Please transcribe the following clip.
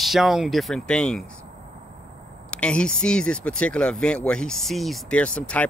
Shown different things. And he sees this particular event where he sees there's some type